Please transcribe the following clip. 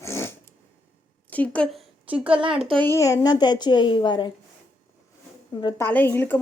சிக்கெல்லாம் எடுத்து வை, எண்ணெய் தேய்ச்சி வை, வரேன். அப்புறம் தலையை இழுக்க.